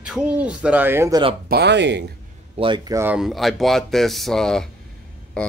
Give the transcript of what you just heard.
Tools that I ended up buying, like I bought this.